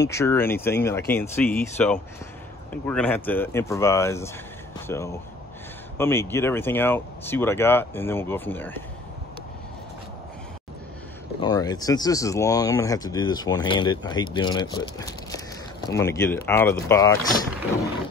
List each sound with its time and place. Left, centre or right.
0.0 s speech: centre
11.4 s speech: centre